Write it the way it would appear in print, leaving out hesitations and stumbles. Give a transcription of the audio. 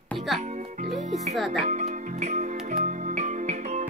一个绿色的。